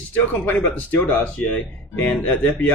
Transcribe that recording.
Still complaining about the Steele dossier and the FBI.